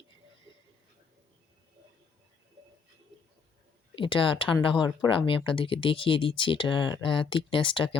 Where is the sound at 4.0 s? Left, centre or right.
Left.